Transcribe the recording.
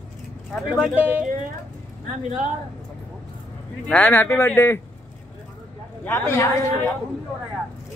Happy birthday. Ma'am, happy birthday. यहाँ पे, यहाँ पे।